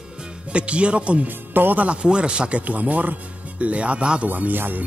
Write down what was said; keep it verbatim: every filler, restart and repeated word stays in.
Te quiero con toda la fuerza que tu amor le ha dado a mi alma.